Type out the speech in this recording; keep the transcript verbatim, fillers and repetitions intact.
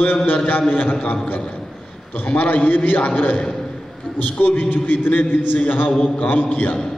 दर्जा में यहाँ काम कर रहा है। तो हमारा ये भी आग्रह है कि उसको भी, चूँकि इतने दिन से यहाँ वो काम किया।